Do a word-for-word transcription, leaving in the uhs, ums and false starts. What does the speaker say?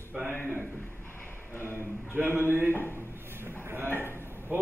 Spain, um, Germany, uh,